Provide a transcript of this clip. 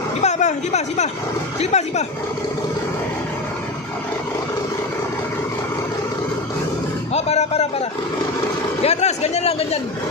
Sige pa, sige pa, sige pa. Sige pa, sige pa. Oh, para. Sige, atras, ganyan lang, ganyan.